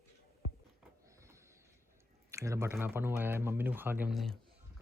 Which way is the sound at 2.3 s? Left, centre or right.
Centre.